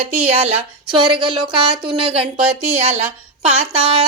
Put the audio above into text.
आला, स्वर्गलोकातून गणपती आला, पाताळ.